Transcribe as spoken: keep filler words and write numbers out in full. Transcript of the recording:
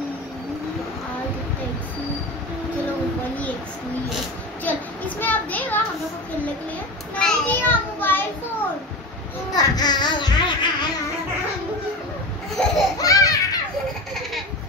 और कितना एक्स, चलो one he x, to he x. चल इसमें आप देगा हम लोग को खेलने के लिए? नहीं दिया मोबाइल फोन।